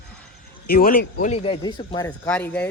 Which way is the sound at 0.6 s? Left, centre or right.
Left.